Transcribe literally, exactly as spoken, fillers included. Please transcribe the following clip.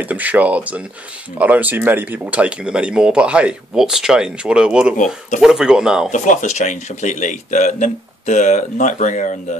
Them shards, and mm. I don't see many people taking them anymore. But hey, what's changed? What are, what are, well, the, what have we got now? The fluff has changed completely. The the Nightbringer and the